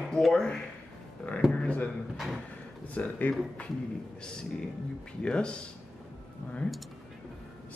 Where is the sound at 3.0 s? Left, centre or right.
Left.